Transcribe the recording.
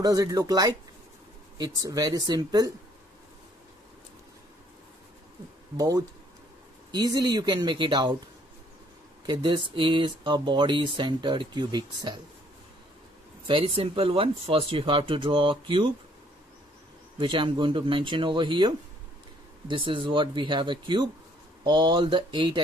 Does it look like? It's very simple. Both easily you can make it out. Okay, this is a body centered cubic cell. Very simple one. First you have to draw a cube, which I'm going to mention over here. This is what we have, a cube. All the 8